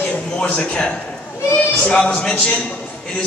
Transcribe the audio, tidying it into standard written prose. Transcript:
Give more zakat. Scholars mention it is.